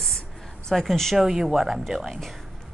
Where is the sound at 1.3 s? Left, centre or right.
Centre.